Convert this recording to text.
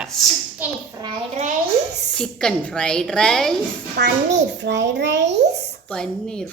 Chicken fried rice. Chicken fried rice. Paneer fried rice. Paneer.